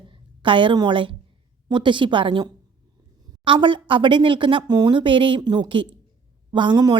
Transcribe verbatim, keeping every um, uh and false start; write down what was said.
കയറുമോളെ, മുത്തശ്ശി പറഞ്ഞു. അവൾ അവിടെ നിൽക്കുന്ന മൂന്നു പേരെയും നോക്കി. വാങ്ങുമോളെ.